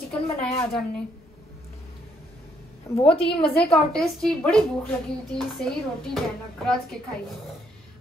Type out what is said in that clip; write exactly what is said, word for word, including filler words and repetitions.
Chicken बनाया आज हमने, बहुत ही मज़े का और टेस्टी। बड़ी भूख लगी हुई थी, सही रोटी जो है ना रज के खाई।